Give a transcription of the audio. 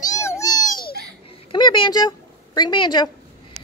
Come here, Banjo. Bring Banjo.